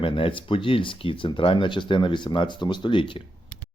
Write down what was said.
Кам'янець-Подільський, центральна частина XVIII столітті.